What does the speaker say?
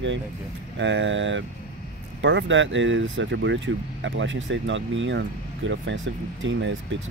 Game. Thank you. Part of that is attributed to Appalachian State not being a good offensive team as